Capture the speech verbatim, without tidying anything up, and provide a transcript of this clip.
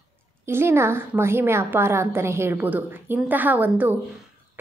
ಇಲ್ಲಿನ ಮಹಿಮೆ ಅಪಾರ ಅಂತಲೇ ಹೇಳ್ಬೋದು. ಇಂತಹ ಒಂದು.